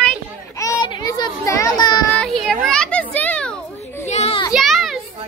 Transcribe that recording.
And Isabella here. We're at the zoo. Yeah. Yes.